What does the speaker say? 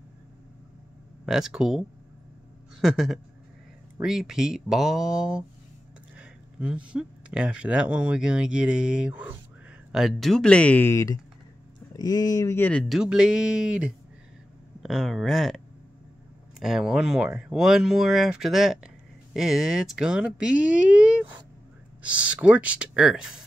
That's cool. Repeat ball. After that one, we're gonna get a Doublade. Yay, we get a Doublade. Alright. And one more. One more after that. It's gonna be Scorched Earth.